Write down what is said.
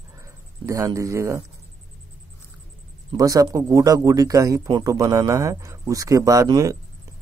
ध्यान दीजिएगा, बस आपको गोडा गोडी का ही फोटो बनाना है। उसके बाद में।